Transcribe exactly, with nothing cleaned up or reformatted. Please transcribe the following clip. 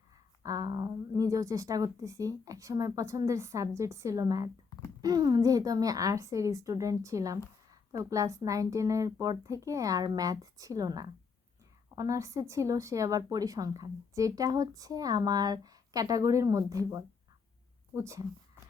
নিজেও চেষ্টা করতেছি। একসময় পছন্দের সাবজেক্ট ছিল ম্যাথ, যেহেতু আমি আর্টসের স্টুডেন্ট ছিলাম, তো ক্লাস নাইন টেনের পর থেকে আর ম্যাথ ছিল না। অনার্সে ছিল সে আবার পরিসংখ্যান, যেটা হচ্ছে আমার ক্যাটাগরির মধ্যে পড়ে, বুঝছেন?